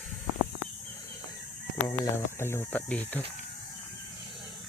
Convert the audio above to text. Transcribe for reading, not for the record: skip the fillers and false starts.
Ang lawak ng lupa dito.